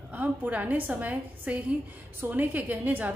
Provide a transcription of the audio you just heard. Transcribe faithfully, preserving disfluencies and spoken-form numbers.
हम पुराने समय से ही सोने के गहने ज़्यादा।